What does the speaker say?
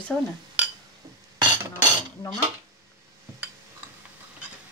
Persona. No, no más.